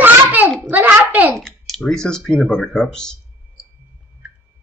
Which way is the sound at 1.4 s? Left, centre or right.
Centre.